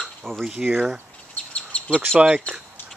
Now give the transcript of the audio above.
Over here. Looks like